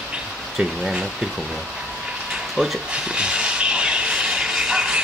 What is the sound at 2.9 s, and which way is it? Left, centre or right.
Vehicle, right.